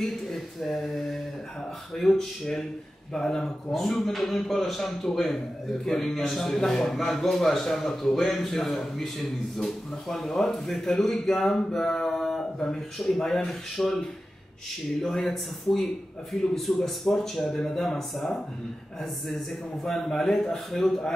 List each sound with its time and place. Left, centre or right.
0.0 s a man's voice: centre
15.0 s a man's voice: centre